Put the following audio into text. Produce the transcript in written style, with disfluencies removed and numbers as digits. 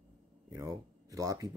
You know, there's a lot of people.